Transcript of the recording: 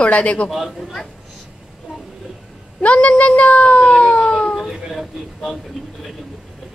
छोड़ा देखो। No no no no.